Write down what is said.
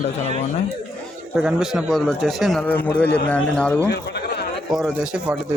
చాలా బాగున్నాయి. ఇక్కడ కనిపిస్తున్న పోతులు వచ్చేసి 43,000 చెప్పినారండి. నాలుగు ఫోర్ వచ్చేసి 43.